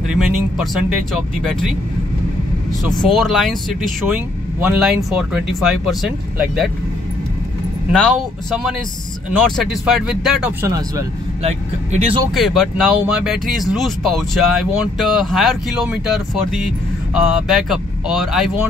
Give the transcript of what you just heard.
Remaining percentage of the battery. So 4 lines it is showing, one line for 25%, like that. Now someone is not satisfied with that option as well, like it is okay, but now my battery is loose pouch, I want a higher kilometer for the backup, or I want